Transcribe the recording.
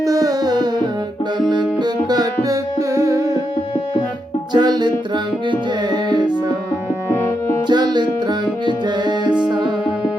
कनक कटक जल तरंग जैसा, जल तरंग जैसा।